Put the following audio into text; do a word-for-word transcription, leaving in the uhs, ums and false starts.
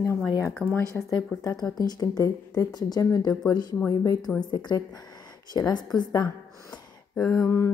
Maria, cămașa asta ai purtat-o atunci când te, te trăgeam eu de păr și mă iubeai tu în secret. Și el a spus da. Um,